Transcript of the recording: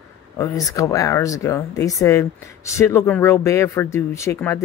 Oh, this a couple hours ago. They said, shit looking real bad for dude. Shake my